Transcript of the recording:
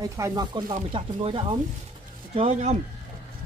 ថ្លែងអំណរគុណដល់ម្ចាស់ជំនួយដែរអ៊ំអញ្ជើញអ៊ំ។